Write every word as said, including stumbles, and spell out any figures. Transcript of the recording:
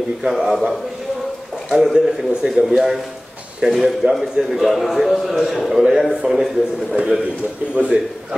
בעיקר אבא. על הדרך אני עושה גם יין, כי אני אוהב גם את זה וגם את זה, אבל היין מפרנס בעצם את הילדים. נתחיל בזה.